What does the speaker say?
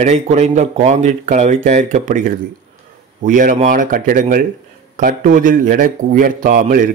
எடை குறைந்த கான்கிரீட் கலவை தயாரிக்கப்படுகிறது. உயரமான கட்டிடங்கள் கட்டுவதில் எடை உயர்த்தாமல்.